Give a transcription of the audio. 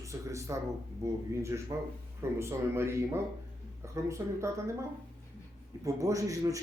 Ісуса Христа, бо він же ж мав хромосоми Марії мав, а хромосомів тата не мав. І побожні жіночки.